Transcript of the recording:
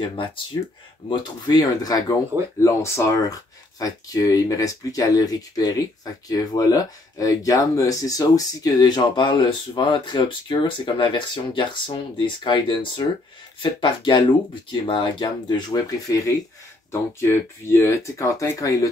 Mathieu m'a trouvé un dragon lanceur. Fait que il me reste plus qu'à le récupérer. Fait que voilà. Gamme, c'est ça aussi que les gens parlent souvent, très obscur. C'est comme la version garçon des Skydancer, faite par Galoob, qui est ma gamme de jouets préférée. Donc, puis, tu sais, Quentin, quand il a